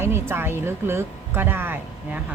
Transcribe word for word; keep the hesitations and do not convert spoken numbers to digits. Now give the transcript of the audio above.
ในใจลึกๆก็ได้นะคะ